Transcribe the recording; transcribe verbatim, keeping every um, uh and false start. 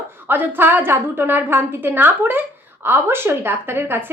অযথা জাদুটোনার ভ্রান্তিতে না পড়ে অবশ্যই ডাক্তারের কাছে।